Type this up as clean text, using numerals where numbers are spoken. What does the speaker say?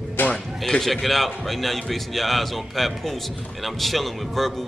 One. Hey, yo, check it out. Right now, you're basing your eyes on Papoose, and I'm chilling with Verbal.